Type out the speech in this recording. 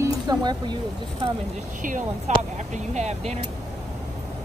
Somewhere for you to just come and just chill and talk after you have dinner.